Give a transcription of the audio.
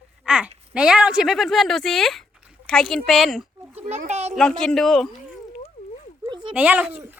อ่ะเนย่าลองชิมให้เพื่อนๆดูสิใครกินเป็น กินไม่เป็น ลองกินดู เนย่าลอง